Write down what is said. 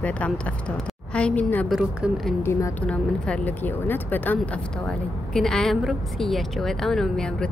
በጣም ጠፍተዋል። ሀይሚና ብሩክም እንዲመጡ ነው የምንፈልግ። የእውነት በጣም ጠፍተዋል፣ ግን አያምሩም? ስያቸው በጣም ነው የሚያምሩት።